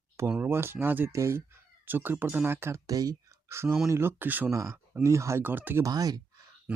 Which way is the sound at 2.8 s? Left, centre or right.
Right.